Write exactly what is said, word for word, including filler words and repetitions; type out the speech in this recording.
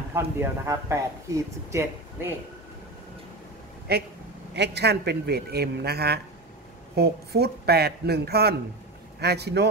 ท่อนเดียวนะครับแปดขีดสิบเจ็ดนี่ Action เป็น weight M นะฮะหกฟุตแปด หนึ่งท่อนอาชิโน